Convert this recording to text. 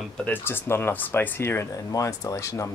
But there's just not enough space here in my installation. I'm